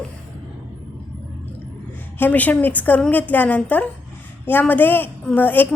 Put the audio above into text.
हे मिश्रण मिक्स करून घेतल्यानंतर यामध्ये एक